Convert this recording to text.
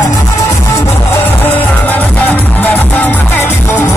(no speech)